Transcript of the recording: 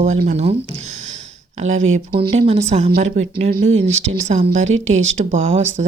మనం. అలా వేపుకుంటే మన సాంబార్ పెట్టినట్టు ఇన్స్టెంట్ సాంబార్ టేస్ట్ బాగా వస్తుంది.